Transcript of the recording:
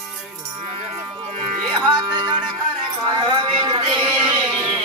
ये हाथ जोड़ कर करो विनती।